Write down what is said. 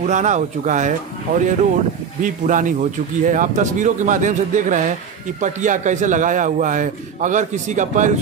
पुराना हो चुका है और ये रोड भी पुरानी हो चुकी है। आप तस्वीरों के माध्यम से देख रहे हैं कि पटिया कैसे लगाया हुआ है। अगर किसी का पैर।